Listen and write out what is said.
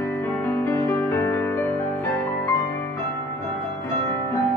(no speech)